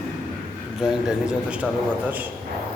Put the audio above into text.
Drawing dining যথেষ্ট আলো বাতাস।